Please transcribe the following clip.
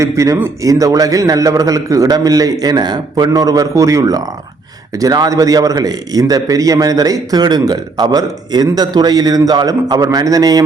இருப்பினும் இந்த உலகில் நல்லவர்களுக்கு இடமில்லை என பெண்ணொருவர் கூறியுள்ளார். ஜனாதிபதி அவர்களே, இந்த பெரிய மனிதரை தேடுங்கள். அவர் எந்த துறையில் இருந்தாலும் அவர் மனிதநேயம்.